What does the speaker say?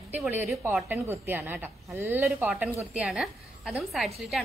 അടിപൊളി ഒരു കോട്ടൺ കുർത്തിയാണ് കേട്ടോ. നല്ലൊരു കോട്ടൺ കുർത്തിയാണ്. അതും സൈഡ് സ്ലിറ്റ് ആണ്.